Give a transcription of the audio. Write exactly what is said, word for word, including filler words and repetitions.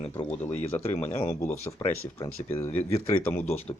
Проводили її затримання, воно було все в пресі, в принципі, в відкритому доступі.